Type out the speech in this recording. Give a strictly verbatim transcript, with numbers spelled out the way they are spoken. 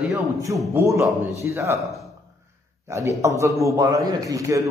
وتشوف بولا ماشي زعما، يعني أفضل المباريات اللي كانوا.